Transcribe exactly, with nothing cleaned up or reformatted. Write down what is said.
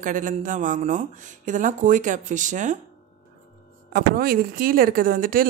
கடையிலேருந்து தான் வாங்கினோம். இதெல்லாம் கோய் கேப் ஃபிஷ்ஷு. அப்புறம் இதுக்கு கீழே இருக்கிறது வந்துட்டு.